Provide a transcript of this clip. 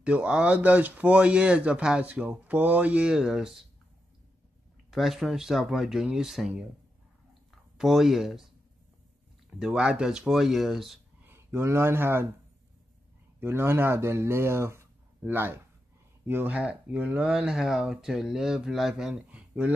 Through all those 4 years of high school, 4 years, freshman, sophomore, junior, senior, 4 years. Throughout those 4 years, you learn how to live life. You learn how to live life, and you